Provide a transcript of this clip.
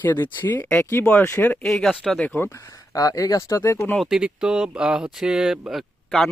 দিচ্ছি। একই বয়সের এই গাছটা দেখুন, এই গাছটাতে কোনো অতিরিক্ত হচ্ছে কান।